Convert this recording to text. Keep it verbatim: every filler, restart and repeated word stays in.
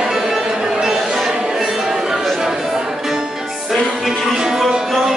Sempre que Lisboa.